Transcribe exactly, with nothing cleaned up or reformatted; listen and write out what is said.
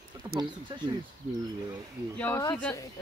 Like a box of tissues. Yo, she's a.